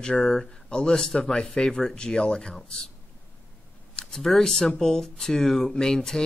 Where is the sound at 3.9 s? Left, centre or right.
Centre.